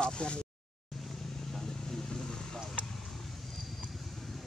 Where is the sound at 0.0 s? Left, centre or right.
Left.